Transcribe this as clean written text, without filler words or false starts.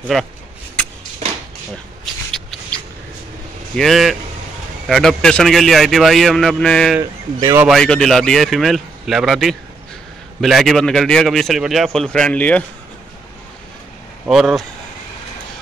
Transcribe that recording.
जरा ये एडप्टेशन के लिए आई थी भाई, ये हमने अपने देवा भाई को दिला दी है फीमेल लेबरा थी, ब्लैक ही बंद कर दिया, कभी इससे लिपट जाए, फुल फ्रेंडली है। और।